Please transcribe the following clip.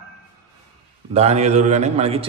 దాని ఎదురుగానే మనకి.